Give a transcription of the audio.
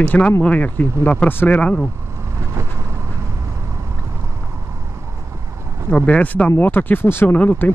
Tem que ir na manha aqui, não dá pra acelerar não. O ABS da moto aqui funcionando o tempo.